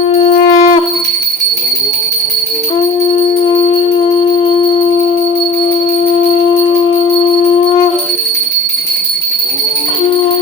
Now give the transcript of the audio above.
(no speech)